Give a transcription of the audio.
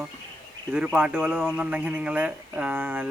ഇതൊരു പാട്ട് പോലെ തോന്നുന്നുണ്ടെങ്കിൽ നിങ്ങൾ.